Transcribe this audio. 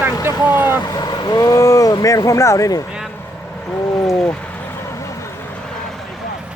ตั้งเจ้าคอ เออแม่นความเล่าได้นี่ แมน โอ้